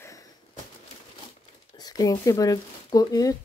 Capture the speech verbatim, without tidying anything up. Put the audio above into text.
Skal egentlig bare gå ut.